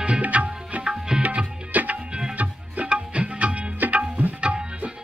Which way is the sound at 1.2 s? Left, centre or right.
Right.